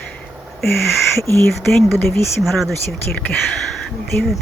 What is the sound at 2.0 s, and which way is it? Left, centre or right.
Speech, left.